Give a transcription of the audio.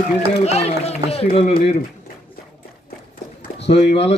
గిరిజనులు ఎస్టీలలో లేరు. సో ఇవాళ.